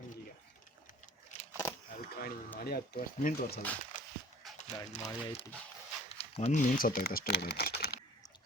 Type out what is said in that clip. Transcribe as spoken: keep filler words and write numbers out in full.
ಈಗ ಅಲ್ಲಿ ಕಾಣಿ ಮಾಡಿ ಹತ್ತು ವರ್ಷ. ಮೀನು ತೋರ್ಸಲ್ಲ. ದೊಡ್ಡ ಮಾಳಿ ಐತಿ. ಒಂದು ಮೀನು ಸತ್ತೋಯ್ತು ಅಷ್ಟೇ. ಹೊಡೆಯೋದು.